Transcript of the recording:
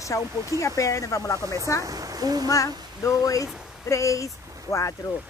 Um pouquinho a perna, vamos lá começar? 1, 2, 3, 4.